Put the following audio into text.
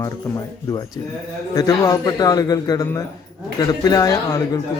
ആത്മാർത്ഥമായി ദുആ ചെയ്യുന്നു. ഏറ്റവും പാവപ്പെട്ട ആളുകൾ, കിടപ്പിലായ ആളുകൾക്ക്.